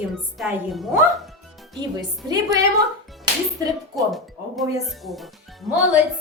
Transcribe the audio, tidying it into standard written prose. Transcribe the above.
Встаємо і вистрибуємо і стрибком. Обов'язково. Молодці!